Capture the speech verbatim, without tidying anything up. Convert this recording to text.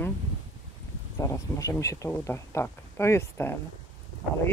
Zaraz, może mi się to uda. Tak, to jest ten. Ale